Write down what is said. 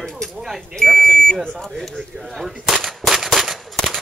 Representing U.S. Optics.